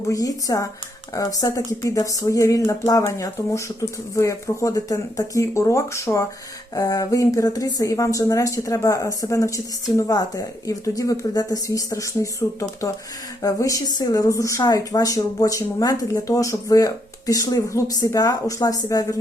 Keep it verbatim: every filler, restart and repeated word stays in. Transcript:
Боїться, е, все-таки піде в своє вільне плавання, тому що тут ви проходите такий урок, що е, ви імператриця, і вам вже нарешті треба е, себе навчитись цінувати. І тоді ви пройдете свій страшний суд. Тобто е, вищі сили розрушають ваші робочі моменти для того, щоб ви пішли вглуб себе, ушла в себя.